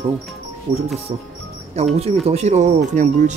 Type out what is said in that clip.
너 오줌 쌌어. 야, 오줌이 더 싫어. 그냥 물지.